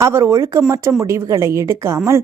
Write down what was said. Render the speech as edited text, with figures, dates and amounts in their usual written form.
அவர் ஒழுக்கமற்ற முடிவுகளை எடுக்காமல்